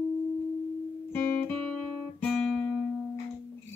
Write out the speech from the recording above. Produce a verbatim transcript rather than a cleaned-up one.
(no speech)